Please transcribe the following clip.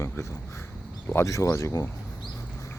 그래서 또 와주셔가지고.